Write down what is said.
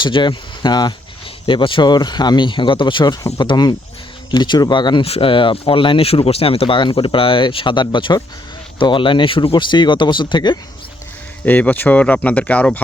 যে এবছর আমি গত বছর প্রথম লিচুর বাগান অনলাইনে শুরু করছি। আমি তো বাগান করি প্রায় 7-8 বছর, তো অনলাইনে শুরু করছি গত বছর থেকে। এই বছর আপনাদেরকে আরও।